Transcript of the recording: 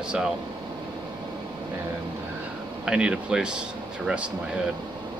Out, and I need a place to rest my head.